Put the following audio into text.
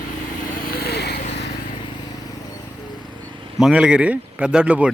Mangalagiri Peddadlapudi.